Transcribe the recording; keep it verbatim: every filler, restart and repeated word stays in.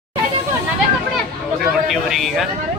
ನೋಡ್ರಿ, ಹೊಂಟಿ ಊರಿಗೆ ಈಗ.